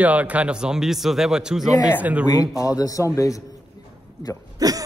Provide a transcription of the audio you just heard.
Are kind of zombies, so there were two zombies in the room. We are the zombies. Joke.